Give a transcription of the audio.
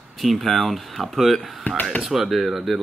15 pound. I put, all right, that's what I did. I did.